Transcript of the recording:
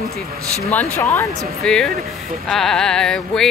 To munch on some food. Way